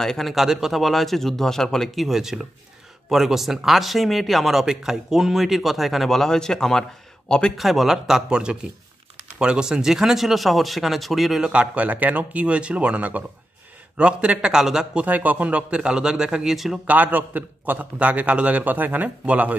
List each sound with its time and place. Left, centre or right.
0.0 s speech: centre
7.5 s speech: centre
11.4 s a man's voice: centre
15.0 s a man's voice: right; by 16.8 s centre
16.8 s a man's voice: right